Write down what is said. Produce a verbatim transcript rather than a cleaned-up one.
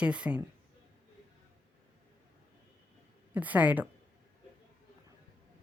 చేసేయండి ఇటు సైడు.